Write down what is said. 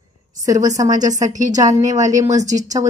सर्व समाजासाठी जालनेवाले मस्जिदच्या.